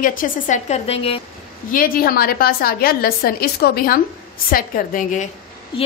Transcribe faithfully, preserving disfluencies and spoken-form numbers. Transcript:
अच्छे से सेट कर देंगे। ये जी हमारे पास आ गया लहसुन, इसको भी हम सेट कर देंगे। ये।